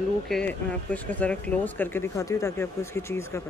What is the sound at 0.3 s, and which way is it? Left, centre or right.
Speech, centre.